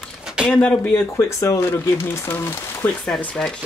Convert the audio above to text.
And that'll be a quick sew that'll give me some quick satisfaction.